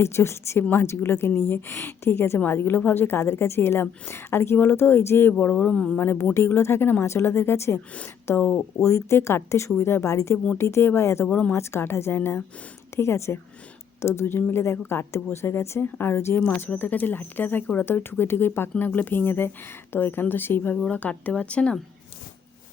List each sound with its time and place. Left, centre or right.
0.0 s a woman's voice: left
6.3 s speech: left
10.3 s speech: left
10.6 s speech: left
11.3 s speech: left
11.5 s speech: left
13.0 s speech: left
16.4 s a woman's voice: left
17.8 s a woman's voice: left
20.7 s speech: left